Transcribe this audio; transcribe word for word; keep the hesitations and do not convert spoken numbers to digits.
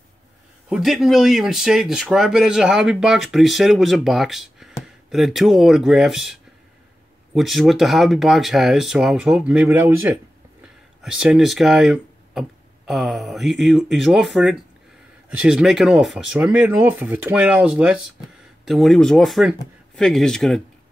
Who didn't really even say, describe it as a hobby box, but he said it was a box that had two autographs, which is what the hobby box has. So I was hoping maybe that was it. I send this guy, a, uh, he, he he's offered it. I says, make an offer. So I made an offer for twenty dollars less than what he was offering. Figured he's gonna